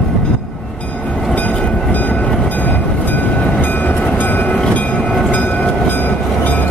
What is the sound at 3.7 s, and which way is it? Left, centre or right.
Train, left.